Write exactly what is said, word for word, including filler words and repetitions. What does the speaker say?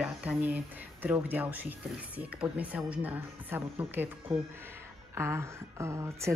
Vrátanie troch ďalších trysiek. Poďme sa už na samotnú kefku a celý.